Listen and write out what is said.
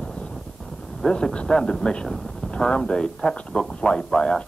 This extended mission, termed a textbook flight by